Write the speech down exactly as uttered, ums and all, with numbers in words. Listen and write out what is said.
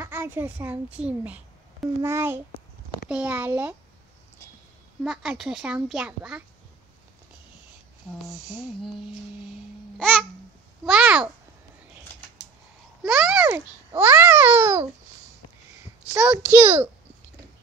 Ultrasound ကြည့်မယ်။မိုင်ဘယ်ရလဲမ ultrasound ပြပါ။ Wow! Mom! Wow! So cute.